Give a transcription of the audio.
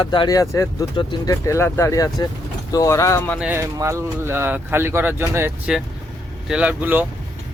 দাঁড়িয়ে আছে, দুটো তিনটে টেলার দাঁড়িয়ে আছে। তো ওরা মানে মাল খালি করার জন্য এসছে টেলারগুলো।